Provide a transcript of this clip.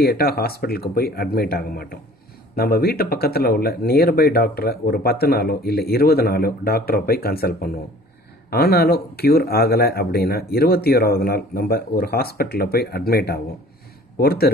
இம்மீடியட்டாக ஹாஸ்பிட்டலுக்கு போய் அட்மிட் ஆக மாட்டோம். நம்ம வீட்டு பக்கத்தில் உள்ள நியர்பை டாக்டரை ஒரு 10 நாளோ இல்லை 20 நாளோ டாக்டரை போய் கன்சல்ட் பண்ணுவோம். ஆனாலும் க்யூர் ஆகலை அப்படின்னா 21வது நாள் நம்ம ஒரு ஹாஸ்பிட்டலில் போய் அட்மிட் ஆவோம். ஒருத்தர்.